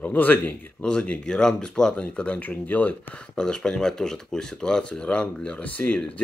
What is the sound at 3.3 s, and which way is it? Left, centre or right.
Speech, centre.